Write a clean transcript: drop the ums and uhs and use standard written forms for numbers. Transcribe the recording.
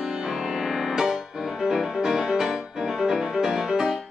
(no speech)